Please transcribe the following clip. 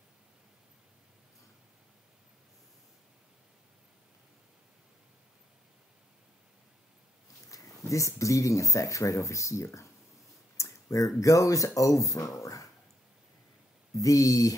This bleeding effect right over here, where it goes over the